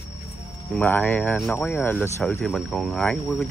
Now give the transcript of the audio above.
Nhưng mà ai nói lịch sự thì mình còn ấy quý cô.